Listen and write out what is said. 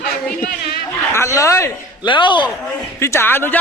อัดเลยเร็วพี่จ๋าอนุญาต